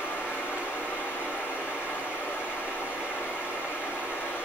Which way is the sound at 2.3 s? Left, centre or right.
Left.